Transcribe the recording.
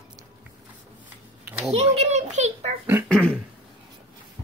Can you give me paper?